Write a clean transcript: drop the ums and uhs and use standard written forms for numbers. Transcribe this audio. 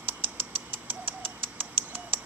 (no speech)